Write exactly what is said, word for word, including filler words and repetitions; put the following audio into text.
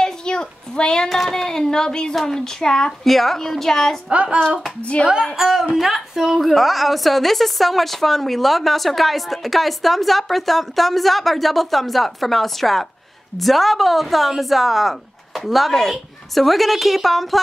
If you land on it and nobody's on the trap, yeah. You just uh-oh, do uh-oh, not so good. Uh-oh, so this is so much fun. We love Mousetrap. Guys, th guys, thumbs up or thumb thumbs up or double thumbs up for Mousetrap? Double thumbs up. Love it. So we're gonna keep on playing.